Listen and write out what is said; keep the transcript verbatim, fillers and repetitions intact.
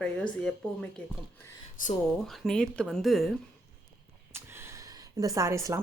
Prayers எப்போவுமே கேட்கும். So நேற்று வந்து இந்த சாரீஸ்லாம்.